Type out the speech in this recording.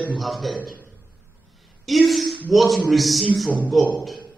You have heard. If what you receive from God